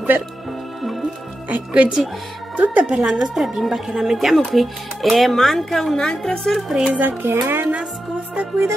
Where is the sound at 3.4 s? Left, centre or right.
Centre.